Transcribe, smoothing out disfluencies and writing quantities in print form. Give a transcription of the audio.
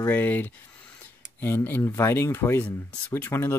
Raid, and Inviting Poison. Switch one of the